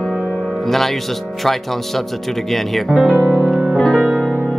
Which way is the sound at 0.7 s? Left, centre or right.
Centre.